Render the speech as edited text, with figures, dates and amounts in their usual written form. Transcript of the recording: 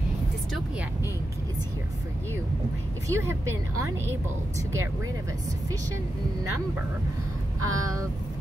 Dystopia Inc. is here for you. If you have been unable to get rid of a sufficient number of